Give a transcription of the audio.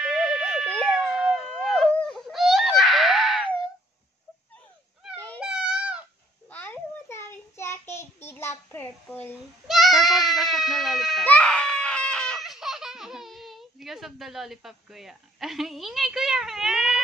Mommy, what happened jacket? Did purple. Purple because of the lollipop. Because of the lollipop, kuya. Ingay, kuya!